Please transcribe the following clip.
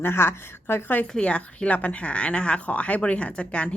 นะคะ ค่อยๆ เคลียร์ทีละปัญหานะคะ ขอให้บริหารจัดการ